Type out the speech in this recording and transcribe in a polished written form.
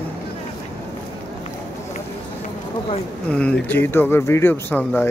जी तो अगर वीडियो पसंद आए।